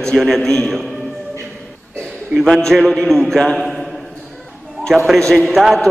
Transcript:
A Dio. Il Vangelo di Luca ci ha presentato